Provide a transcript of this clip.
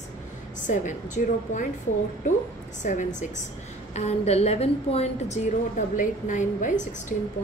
7, 0.4276, and 11.0889 by 16.